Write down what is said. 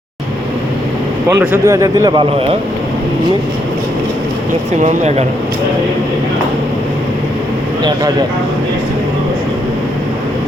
1500 2000 দিলে ভালো হয়। হ্যাঁ, ম্যাক্সিমাম 11, 1000।